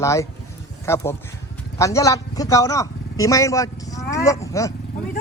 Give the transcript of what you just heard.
หลาย ครับผม อัญญรัตน์คือเก่าเนาะปีใหม่บ่ ฮะ มี